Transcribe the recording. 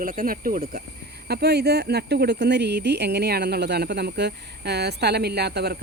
നട്ടു കൊടുക്കുക. അപ്പോൾ ഇത് നട്ടു കൊടുക്കുന്ന രീതി എങ്ങനെയാണെന്നുള്ളതാണ്. അപ്പോൾ നമുക്ക് സ്ഥലമില്ലാത്തവർക്ക്.